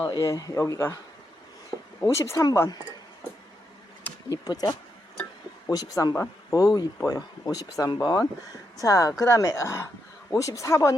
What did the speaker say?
예, 여기가 53번. 이쁘죠? 53번. 오우, 이뻐요. 53번. 자, 그 다음에 54번.